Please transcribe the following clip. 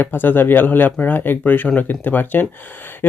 5000 Real হলে আপনারা এক ভরি স্বর্ণ কিনতে পারছেন।